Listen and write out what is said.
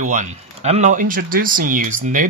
Everyone, I'm now introducing you the